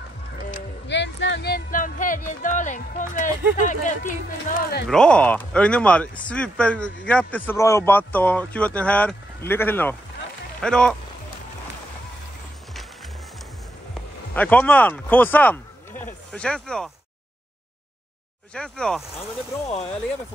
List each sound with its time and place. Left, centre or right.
0.8 s music: left
3.5 s speech: left
4.8 s speech: centre
14.3 s speech: centre
18.5 s speech: centre